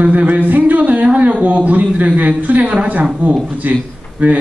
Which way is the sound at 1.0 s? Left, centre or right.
Right.